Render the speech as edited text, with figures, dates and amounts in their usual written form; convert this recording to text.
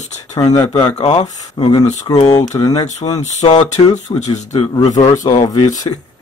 Turn that back off. We're going to scroll to the next one, sawtooth, which is the reverse, obviously.